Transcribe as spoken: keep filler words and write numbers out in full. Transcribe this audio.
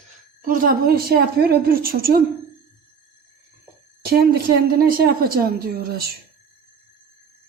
Burada bu şey yapıyor, öbür çocuğum kendi kendine şey yapacağım diyor uğraşıyor.